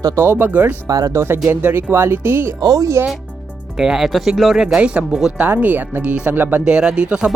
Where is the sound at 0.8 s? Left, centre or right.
Right.